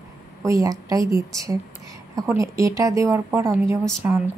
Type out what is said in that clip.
ওই একটাই দিচ্ছে। এখন এটা দেওয়ার পর আমি যখন স্নান।